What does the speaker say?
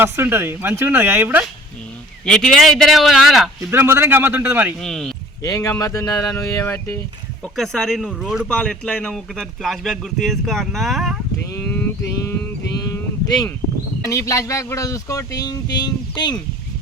మస్తు ఉంటది, మంచిగా ఉన్నది కదా ఇప్పుడు. ఎటువే ఇద్దరే పోదారా? ఇద్దరం పోతేనే గమ్మత్తు ఉంటది మరి. ఏం గమ్మత్తున్నదిరా నువ్వు ఏమట్టి? ఒక్కసారి నువ్వు రోడ్డు పాలు ఎట్లయినా ఒకసారి ఫ్లాష్ బ్యాక్ గుర్తు చేసుకో అన్నా. టింగ్ టింగ్ టింగ్ టింగ్. నీ ఫ్లాష్ బ్యాక్ కూడా చూసుకో. టింగ్ టింగ్ టింగ్.